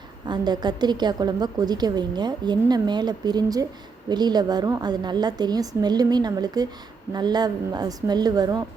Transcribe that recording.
அந்த கத்திரிக்காய் குழம்ப கொதிக்க வைங்க. எண்ணெய் மேலே பிரிஞ்சு வெளியில் வரும், அது நல்லா தெரியும். ஸ்மெல்லுமே நம்மளுக்கு நல்லா ஸ்மெல்லு வரும்.